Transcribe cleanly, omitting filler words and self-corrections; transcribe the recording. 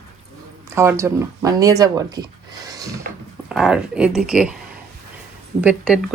খাওয়ার জন্য, মানে নিয়ে যাবো আর কি। আর এদিকে বেড টেড।